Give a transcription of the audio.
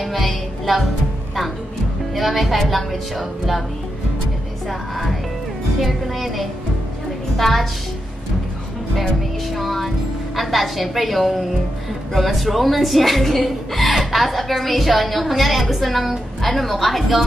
May love tank. Di ba may five language of love? Yung isa ay, share ko na yun eh. Touch, affirmation. Ang touch, syempre, yung romance-romance yan. Tapos affirmation, yung kunyari, ang gusto ng ano mo, kahit gawa